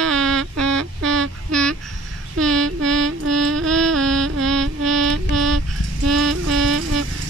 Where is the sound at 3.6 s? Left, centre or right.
Centre.